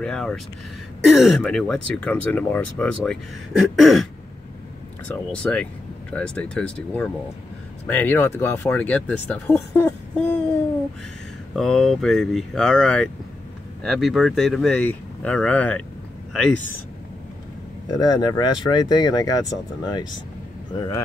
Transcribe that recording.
Hours. My new wetsuit comes in tomorrow, supposedly. So we'll see. Try to stay toasty warm all. Man, you don't have to go out far to get this stuff. Oh, baby. All right. Happy birthday to me. All right. Nice. I never asked for anything, and I got something nice. All right.